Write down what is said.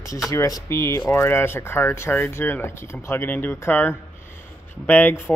Which is USB, or it has a car charger, like you can plug it into a car. Bag.